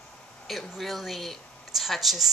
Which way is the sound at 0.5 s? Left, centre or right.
Centre.